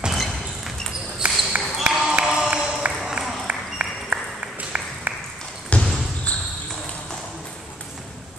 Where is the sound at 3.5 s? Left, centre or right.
Right.